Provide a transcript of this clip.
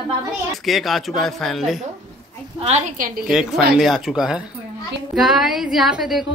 Cake आ चुका है finally, cake finally आ चुका है। गाइस यहाँ पे देखो।